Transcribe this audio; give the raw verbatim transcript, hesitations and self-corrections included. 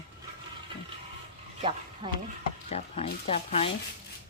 จับไห จับไหจับไห